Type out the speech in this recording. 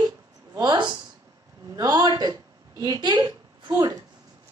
Was not eating food.